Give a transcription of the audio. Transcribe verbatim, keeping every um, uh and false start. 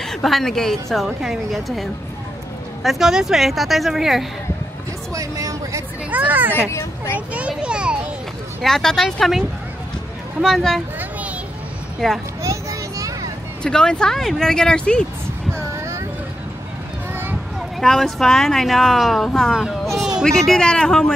Behind the gate, so I can't even get to him. Let's go this way. Tatay's over here. This way, ma'am. We're exiting to the stadium. Thank you. Yeah, Tatay's coming. Come on, Zai. Mommy. Yeah. Where are you going now? To go inside. We gotta get our seats. That was fun. I know, huh? We could do that at home with.